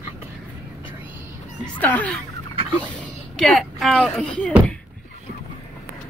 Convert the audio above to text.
Stop. Get out of here.